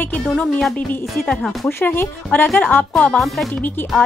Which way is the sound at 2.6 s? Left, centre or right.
Left.